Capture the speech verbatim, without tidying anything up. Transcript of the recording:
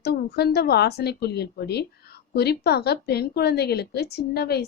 உகந்த வாசனை குளியல் பொடி. குறிப்பாக பெண் குழந்தைகளுக்கு சின்ன வயசு.